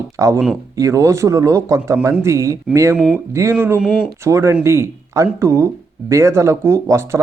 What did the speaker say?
అవును, ఈ రోజులలో కొంతమంది మేము దీనులము చూడండి అంటూ బేదలకు వస్త్రాలు.